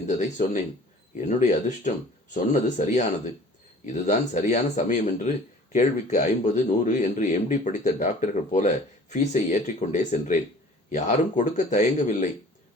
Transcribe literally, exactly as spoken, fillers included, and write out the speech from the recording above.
தெரிந்ததை சொன்னேன். என்னுடைய அதிர்ஷ்டம், சொன்னது சரியானது. இதுதான் சரியான சமயம் என்று கேள்விக்கு ஐம்பது நூறு என்று எம்டி படித்த டாக்டர்கள் போல ஃபீஸை ஏற்றிக்கொண்டே சென்றேன். யாரும் கொடுக்க தயங்கவில்லை.